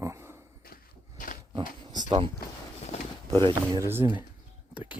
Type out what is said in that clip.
О, стан передньої резини такий.